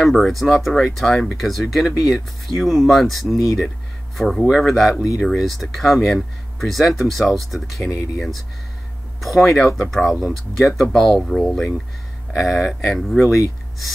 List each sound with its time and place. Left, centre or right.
0.0 s speech: centre
12.3 s speech: centre
13.2 s speech: left